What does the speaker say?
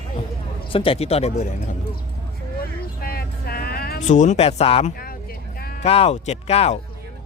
สนใจติดต่อได้เบอร์ไหนนะครับ 083 083 979 979